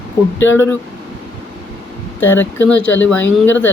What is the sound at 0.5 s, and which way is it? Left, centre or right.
Speech, centre.